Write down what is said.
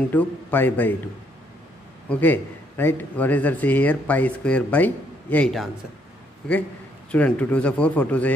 Into pi by 2. Okay, right, what is that? See here, pi square by 8 answer. Okay, చూడండి, 2 2 4, 4 2.